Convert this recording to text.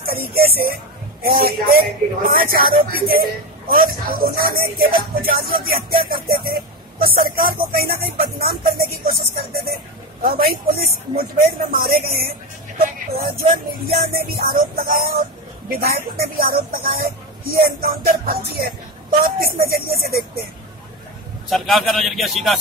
तरीके से एक 5 आरोपी थे और उन्होंने केवल पुजारियों की हत्या करते थे, तो सरकार को कहीं ना कहीं बदनाम करने की कोशिश करते थे। वहीं पुलिस मुठभेड़ में मारे गए हैं। तो जो मीडिया ने भी आरोप लगाया और विधायकों ने भी आरोप लगाया कि ये एनकाउंटर फर्जी है, तो आप किस नजरिए से देखते हैं? सरकार का नजरिया सीधा।